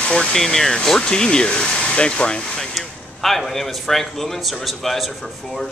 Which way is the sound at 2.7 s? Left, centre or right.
Centre.